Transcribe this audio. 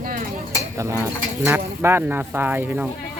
ตลาดนัดบ้านนาทรายพี่น้อง.